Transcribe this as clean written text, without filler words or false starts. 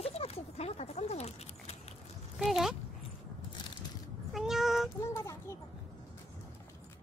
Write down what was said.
새끼같이 닮았다, 저 검정이랑. 그러게. 안녕. 도망가지 않게 해봐.